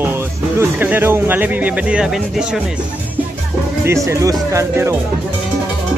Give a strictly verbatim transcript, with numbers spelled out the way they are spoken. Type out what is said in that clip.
Luz Calderón, Alevi, bienvenida, bendiciones. Dice Luz Calderón.